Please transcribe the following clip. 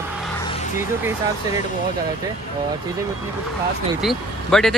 चीज़ों के हिसाब से रेट बहुत ज़्यादा थे और चीज़ें भी उतनी कुछ खास नहीं थी, बट ये।